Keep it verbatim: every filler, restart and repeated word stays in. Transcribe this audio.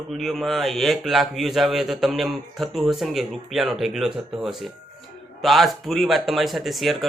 વિડીયોમાં એક લાખ વ્યૂઝ આવે તો તમને એમ થતું હશે ને કે રૂપિયાનો ઢગલો થતો હશે. તો આજ પૂરી વાત તમારી સાથે શેર.